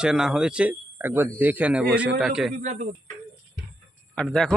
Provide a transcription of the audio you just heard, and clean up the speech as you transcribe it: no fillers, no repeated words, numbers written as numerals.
না হয়েছে একবার দেখে নেব সেটাকে। আর দেখো।